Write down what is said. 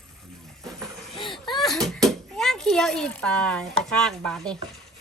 ย่างเคี้ยวอีกไป ไปข้างบาดนี่